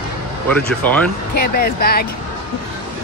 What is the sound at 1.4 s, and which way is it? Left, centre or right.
Speech, left.